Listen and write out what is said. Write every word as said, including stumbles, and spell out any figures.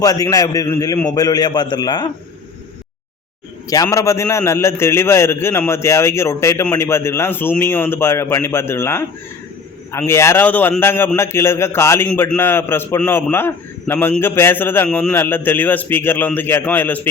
பார்த்தீங்கன்னா எப்படி இருக்குன்னு சொல்லி மொபைல் வழியாக பார்த்துடலாம். கேமரா பார்த்தீங்கன்னா நல்ல தெளிவாக இருக்குது. நம்ம தேவைக்கு ரொட்டேட்டும் பண்ணி பார்த்துக்கலாம், ஜூமிங்கும் வந்து ப பண்ணி பார்த்துக்கலாம். அங்கே யாராவது வந்தாங்க அப்படின்னா கீழே இருக்க காலிங் பட்டனை ப்ரெஸ் பண்ணோம் அப்படின்னா நம்ம இங்கே பேசுகிறது அங்கே வந்து நல்லா தெளிவாக ஸ்பீக்கரில் வந்து கேட்கும். அதில் ஸ்பீ.